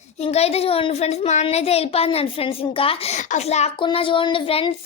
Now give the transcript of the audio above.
ఇంకైతే చూడండి ఫ్రెండ్స్, మా అన్న అయితే వెళ్ళిపోతున్నాడు ఫ్రెండ్స్. ఇంకా అసలు ఆకున్నా చూడండి ఫ్రెండ్స్.